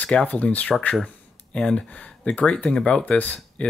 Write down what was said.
Scaffolding structure. And the great thing about this